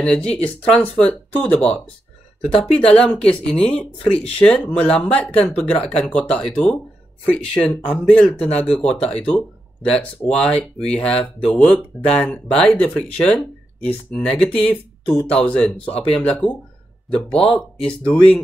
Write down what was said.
Energy is transferred to the box. Tetapi dalam kes ini, friction melambatkan pergerakan kotak itu. Friction ambil tenaga kotak itu. That's why we have the work done by the friction is negative 2000. So apa yang berlaku? The box is doing